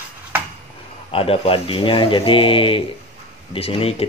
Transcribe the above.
Ada padinya, jadi di sini kita.